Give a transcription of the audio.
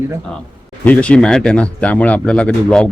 हां, ही कशी मॅट आहे ना, त्यामुळे आपल्याला कधी ब्लॉग.